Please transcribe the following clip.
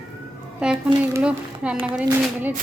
তো এখন এগুলো রান্নাঘরে নিয়ে গেলে।